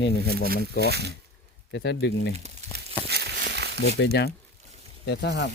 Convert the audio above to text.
นี่เห็นบ่ มันเกาะนี่ แต่ถ้าดึงนี่บ่เป็นหยัง แต่ถ้าหาก